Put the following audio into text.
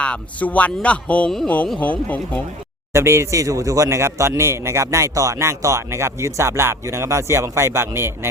มสุวรรณหงส์ หงส์ หงส์ หงส์ หงส์ สวัสดีซี่สู่ทุกคนนะครับ ตอนนี้นะครับ นายต่อนางต่อนะครับ ยืนสาบลาบอยู่นะครับ มาเชียร์บั้งไฟบั้งนี้นะ